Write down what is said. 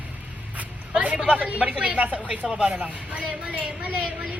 Pag ibaba, balik sa gitna, okay, sa baba na lang. Mali, mali, mali, mali.